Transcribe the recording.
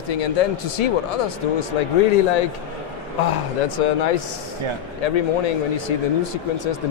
And then to see what others do is like really like, that's a nice, every morning when you see the new sequences, the